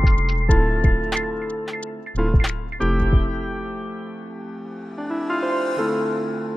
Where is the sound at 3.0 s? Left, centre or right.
Centre.